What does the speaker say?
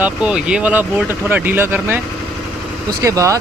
आपको ये वाला बोल्ट थोड़ा ढीला करना है। उसके बाद।